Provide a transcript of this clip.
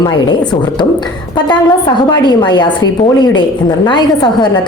സുഹൃത്തും 10ാം ക്ലാസ് സഹപാഠിയുമായ ശ്രീ പോളിയുടെ നിർണായക സഹകരണത്തോടെ.